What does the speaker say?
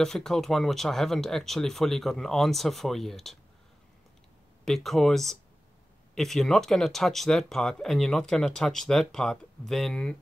Difficult one which I haven't actually fully got an answer for yet, because if you're not going to touch that pipe and you're not going to touch that pipe, then